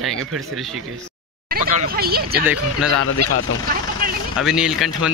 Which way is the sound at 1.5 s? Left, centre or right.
Right.